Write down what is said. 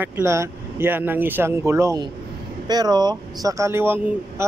Yan ng isang gulong. Pero sa kaliwang